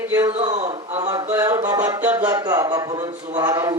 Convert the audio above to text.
কেউ নন, আমার দয়াল বাবা কেবলা কাবা। বলুন সুবহানাল্লাহ।